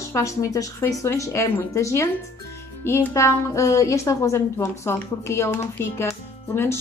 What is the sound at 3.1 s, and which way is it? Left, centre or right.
A woman's voice, left.